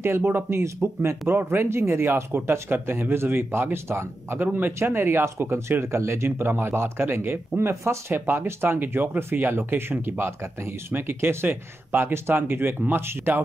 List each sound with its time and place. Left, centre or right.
0.0 s speech: right